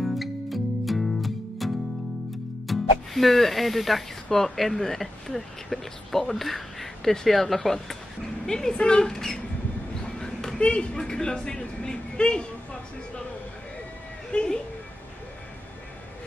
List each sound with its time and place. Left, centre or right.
0.2 s music: centre
2.6 s speech: centre
10.0 s basketball bounce: centre
10.6 s speech: left
11.0 s speech: centre
14.3 s speech: left